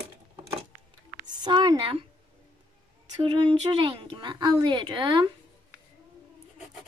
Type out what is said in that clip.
Sonra turuncu rengimi alıyorum.